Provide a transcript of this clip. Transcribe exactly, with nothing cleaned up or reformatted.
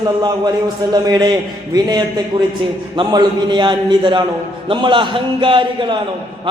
സല്ലല്ലാഹു അലൈഹി വസല്ലമയുടെ വിനയത്തെക്കുറിച്ച് നമ്മൾ വിനയാന്വിതരാണോ? നമ്മൾ അഹങ്കാരികളാണോ?